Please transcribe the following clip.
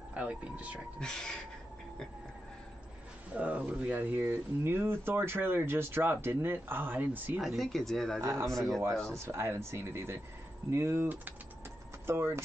I like being distracted. Oh, what do we got here? New Thor trailer just dropped, didn't it? Oh, I didn't see it. I think it did. I didn't see I'm gonna go watch it, though. this. I haven't seen it either. New Thor.